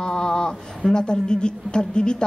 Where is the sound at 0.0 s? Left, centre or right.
Left.